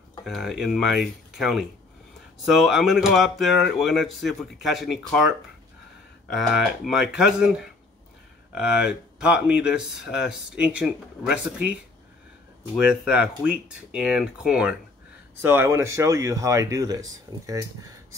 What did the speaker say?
in my county. So I'm gonna go up there. We're gonna see if we can catch any carp. My cousin taught me this ancient recipe with wheat and corn. So I want to show you how I do this, okay?